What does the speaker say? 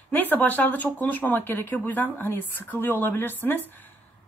Neyse, başlarda çok konuşmamak gerekiyor. Bu yüzden hani sıkılıyor olabilirsiniz.